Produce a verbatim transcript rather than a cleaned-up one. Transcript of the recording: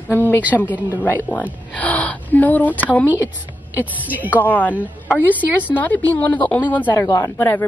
Let me make sure I'm getting the right one. No, don't tell me it's it's gone. Are you serious? Not it being one of the only ones that are gone. Whatever.